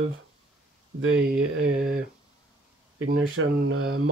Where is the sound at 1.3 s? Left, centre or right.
Right.